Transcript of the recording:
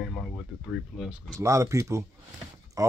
Came out with the 3 Plus, because a lot of people.